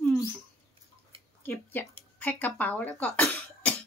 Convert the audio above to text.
เก็บจะแพ็คกระเป๋าแล้วก็